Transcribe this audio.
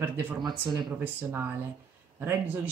Per deformazione professionale, reddito di